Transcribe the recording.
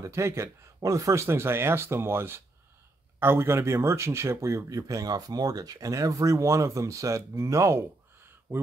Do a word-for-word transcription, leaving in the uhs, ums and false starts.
To take it, one of the first things I asked them was, are we gonna be a merchant ship where you're, you're paying off a mortgage? And every one of them said, no. We